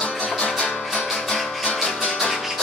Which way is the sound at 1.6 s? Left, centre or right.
Centre.